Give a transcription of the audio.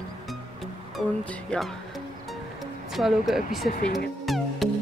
Und ja, jetzt mal schauen, ob ich sie finde.